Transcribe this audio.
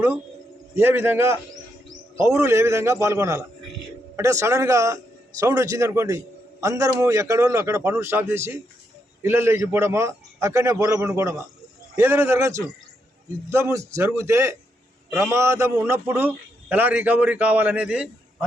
ఏ విధంగా పౌరులు ఏ విధంగా పాల్గొనాలి అంటే, సడన్గా సౌండ్ వచ్చింది అనుకోండి, అందరము ఎక్కడోళ్ళు అక్కడ పనులు స్టాప్ చేసి ఇళ్ళల్లోకి పోవడమా, అక్కడనే బొర్ర పండుకోవడమా, ఏదైనా జరగచ్చు. యుద్ధము జరిగితే ప్రమాదం ఉన్నప్పుడు ఎలా రికవరీ కావాలనేది.